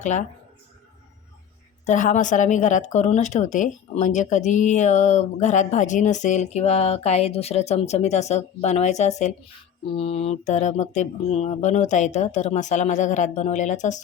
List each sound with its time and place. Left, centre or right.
0.0 s speech: left
1.9 s speech: left